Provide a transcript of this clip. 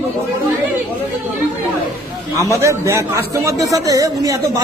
আমাদের কাস্টমারদের সাথে উনি এত।